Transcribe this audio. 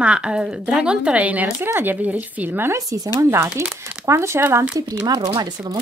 Dragon Trainer, siete andati a vedere il film? Noi sì, siamo andati quando c'era l'anteprima a Roma ed è stato molto